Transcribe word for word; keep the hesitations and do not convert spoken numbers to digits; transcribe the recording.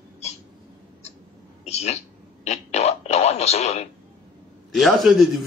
Mhm. You want you say. He has the.